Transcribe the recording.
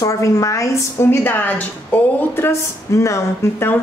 Absorvem mais umidade, outras não. Então,